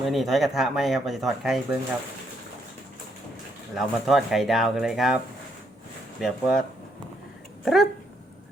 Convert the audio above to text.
มื้อนี้ถอยกระทะไหมครับมาจะทอดไข่เบิ้งครับ เรามาทอดไข่ดาวกันเลยครับ แบบว่าตรึบ